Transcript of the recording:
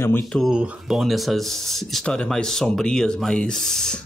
É muito bom nessas histórias mais sombrias, mais.